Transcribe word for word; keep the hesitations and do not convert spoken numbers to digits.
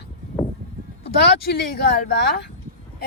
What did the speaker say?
Bu dağ çileği galiba.